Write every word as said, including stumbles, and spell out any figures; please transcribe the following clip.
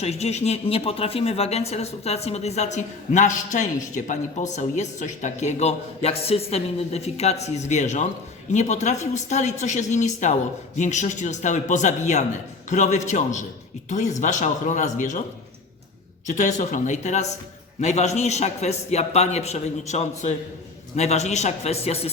Gdzieś nie, nie potrafimy w Agencji Restrukturyzacji i Modernizacji. Na szczęście, pani poseł, jest coś takiego jak system identyfikacji zwierząt i nie potrafi ustalić, co się z nimi stało. W większości zostały pozabijane krowy w ciąży. I to jest wasza ochrona zwierząt? Czy to jest ochrona? I teraz najważniejsza kwestia, panie przewodniczący, najważniejsza kwestia systemu.